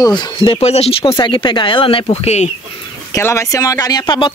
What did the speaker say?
Depois a gente consegue pegar ela, né? Porque que ela vai ser uma galinha pra botar.